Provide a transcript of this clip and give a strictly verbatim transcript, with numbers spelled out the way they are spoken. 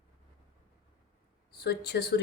स्वच्छ सूर्य.